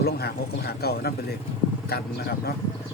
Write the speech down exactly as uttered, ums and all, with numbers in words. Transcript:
ลงหาหกกับหาเก้านั่นเป็นเลขกันนะครับเนาะ